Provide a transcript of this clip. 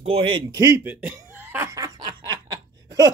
Go ahead and keep it.